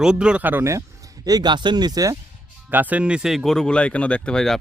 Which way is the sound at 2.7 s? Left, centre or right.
Right.